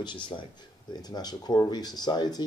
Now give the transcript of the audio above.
Which is like the International Coral Reef Society.